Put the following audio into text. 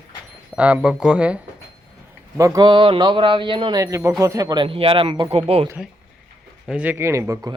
આ બઘો હે, બઘો નવરાવીએનો ને એટલે બઘો થઈ પડે ને. હિયારામાં બઘો બહુ થાય. હજે કીણી બઘો.